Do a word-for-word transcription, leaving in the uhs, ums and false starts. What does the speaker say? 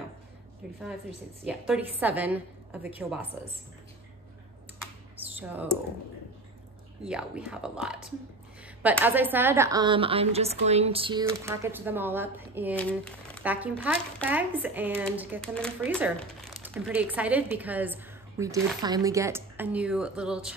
thirty-five, thirty-six, yeah, thirty-seven of the kielbasas. So yeah, we have a lot. But as I said, um, I'm just going to package them all up in vacuum pack bags and get them in the freezer. I'm pretty excited because we did finally get a new little